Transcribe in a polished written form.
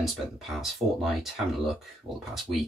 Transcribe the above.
And spent the past fortnight having a look, or the past week,